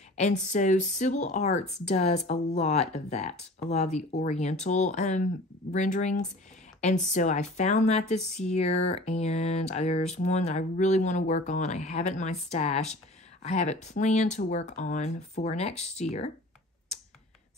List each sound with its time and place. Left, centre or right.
0.1 s speech: left